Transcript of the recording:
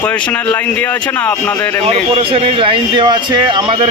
কর্পোরেশনের লাইন দেওয়া আছে না আপনাদের এমনি? কর্পোরেশনের লাইন দেওয়া আছে আমাদের।